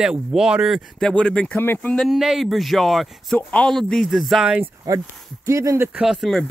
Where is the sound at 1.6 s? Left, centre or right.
Left.